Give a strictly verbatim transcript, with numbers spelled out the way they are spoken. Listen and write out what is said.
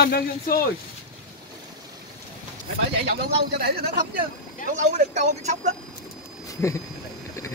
Đang dưỡng sôi. Phải vậy vòng lâu lâu cho để cho nó thấm chứ. Lâu lâu mới được câu cái sóc đó.